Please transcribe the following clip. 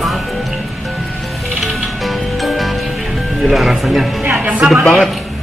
Gila rasanya, sedap banget.